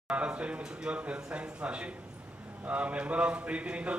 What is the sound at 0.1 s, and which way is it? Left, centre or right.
A man's voice, right.